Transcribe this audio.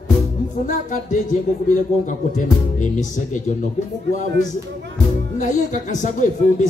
Nfune akadde gye nkukubireko nkakuteme emisege gyonno gumu gwabuze, naye nkakasa gwefumbisa.